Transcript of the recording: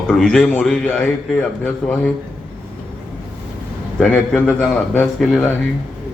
Doctor विजय मोरे जे आहेत ते अभ्यासू आहेत, त्यांनी अत्यंत चांगला अभ्यास केलेला आहे.